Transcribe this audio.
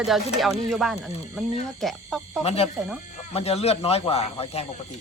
เดี๋ยวที่ไปเอานี่อยู่บ้านอันมันมีมาแกะป๊อกป๊อก มันจะ ใส่เนาะ มันจะเลือดน้อยกว่าหอยแครงปกติ